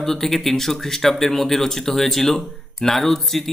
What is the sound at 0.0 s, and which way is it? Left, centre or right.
Speech, centre.